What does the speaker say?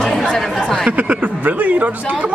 Percent of the time. Really? You don't just kick them